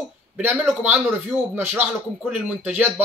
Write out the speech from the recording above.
بنعمل لكم عنه review وبنشرح لكم كل المنتجات.